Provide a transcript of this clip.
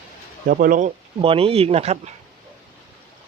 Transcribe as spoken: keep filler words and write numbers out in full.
เดี๋ยวไปลงบ่อนี้อีกนะครับ